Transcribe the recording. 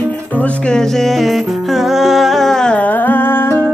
Tout ce que j'ai. Ah.